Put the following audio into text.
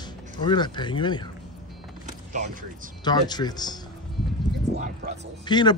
Oh, we're not paying you anyhow. Dog treats. Dog treats. It's a lot of pretzels. Peanut.